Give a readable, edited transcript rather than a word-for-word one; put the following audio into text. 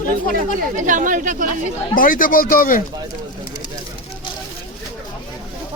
বাড়িতে বলতে হবে।